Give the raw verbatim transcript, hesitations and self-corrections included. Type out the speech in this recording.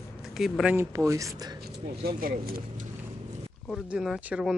Такий бронепоїзд. О, сам паровоз. Ордена Червоного.